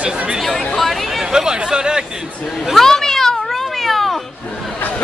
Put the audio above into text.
Recording it? Come on, start acting. Romeo, Romeo.